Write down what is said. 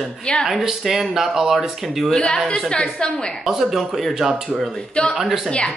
Yeah. I understand not all artists can do it. You have to start somewhere. Also, don't quit your job too early. Don't understand. Yeah.